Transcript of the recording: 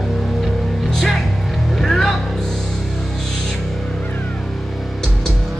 Check! Loops!